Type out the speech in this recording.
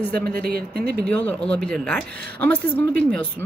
İzlemeleri gerektiğini biliyorlar olabilirler. Ama siz bunu bilmiyorsunuz.